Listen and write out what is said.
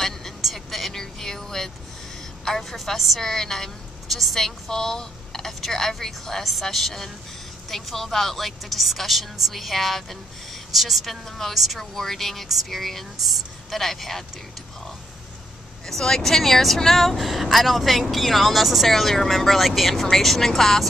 Went and took the interview with our professor, and I'm just thankful after every class session, thankful about like the discussions we have, and it's just been the most rewarding experience that I've had through DePaul. So like 10 years from now, I don't think, you know, I'll necessarily remember like the information in class.